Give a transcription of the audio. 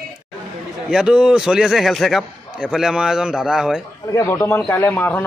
ইয়াতো চলি আছে হেল্থ চেকআপ। এইফালে আমাৰ এজন দাদা হয়। বৰ্তমান কাইলৈ মাৰাথন।